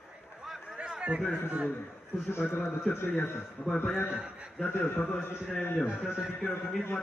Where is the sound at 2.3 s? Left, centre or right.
Left.